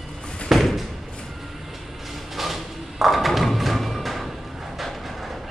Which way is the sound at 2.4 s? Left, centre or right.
Centre.